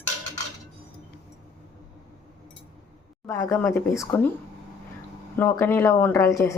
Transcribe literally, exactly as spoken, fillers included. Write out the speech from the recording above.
బాగా మదిపేసుకుని నూకని ఇలా ఉండ్రాలు చేసి.